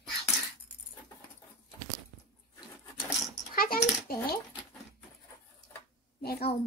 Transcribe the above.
화장대. 내가